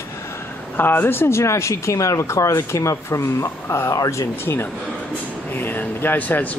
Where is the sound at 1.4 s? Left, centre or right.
Left.